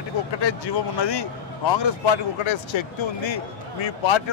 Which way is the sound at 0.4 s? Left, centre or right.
Left.